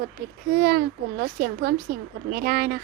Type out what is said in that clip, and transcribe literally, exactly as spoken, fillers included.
ดปิดเครื่อง ปุ่มลดเสียงเพิ่มเสียงกดไม่ได้นะคะ